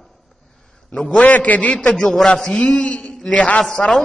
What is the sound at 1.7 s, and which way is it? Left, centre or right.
Speech, left.